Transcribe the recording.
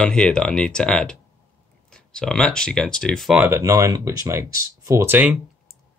Here that I need to add. So I'm actually going to do 5 add 9, which makes 14.